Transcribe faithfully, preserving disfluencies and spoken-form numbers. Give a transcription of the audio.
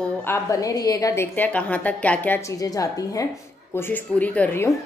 तो आप बने रहिएगा, देखते हैं कहाँ तक क्या क्या चीज़ें जाती हैं। कोशिश पूरी कर रही हूँ।